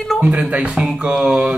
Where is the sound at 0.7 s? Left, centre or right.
Centre.